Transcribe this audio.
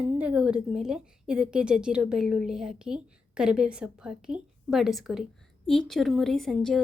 ಚಂದಾಗ ಹುರಿದ ಮೇಲೆ ಇದಕ್ಕೆ ಜಜ್ಜಿರೋ ಬೆಳ್ಳುಳ್ಳಿ ಹಾಕಿ, ಕರಿಬೇವು ಸೊಪ್ಪು ಹಾಕಿ ಬಾಡಿಸ್ಕೊರಿ. ಈ ಚುರುಮುರಿ ಸಂಜೆ.